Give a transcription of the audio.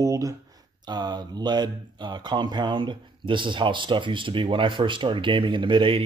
Old lead compound. This is how stuff used to be when I first started gaming in the mid-80s.